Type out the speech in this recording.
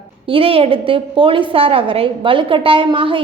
இதையடுத்து போலீசார் அவரை வலுக்கட்டாயமாக